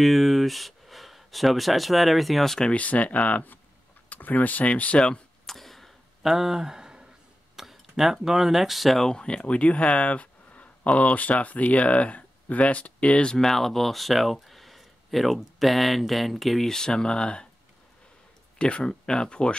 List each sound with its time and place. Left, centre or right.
0.0 s speech: centre
2.6 s speech: left
4.9 s speech: centre
5.5 s a sound: centre
6.3 s speech: centre
9.0 s speech: centre
13.4 s speech: centre
18.6 s speech: left